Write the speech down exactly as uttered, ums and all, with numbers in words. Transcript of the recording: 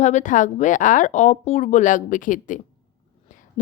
ভাবে থাকবে আর অপূর্ব লাগবে খেতে।